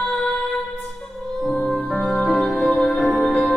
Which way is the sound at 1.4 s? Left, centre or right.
Centre.